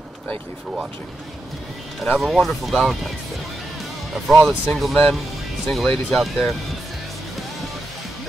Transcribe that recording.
Thank you for watching. And have a wonderful Valentine's Day. And for all the single men, single ladies out there,